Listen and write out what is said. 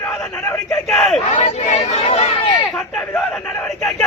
நடவடிக்கைக்கு, சட்டவிரோத நடவடிக்கைக்கு.